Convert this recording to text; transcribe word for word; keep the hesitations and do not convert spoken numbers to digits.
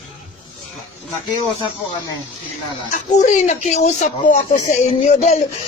Nakiusap po kami. Sige na lang. Ako rin nakiusap po ako sa inyo dahil.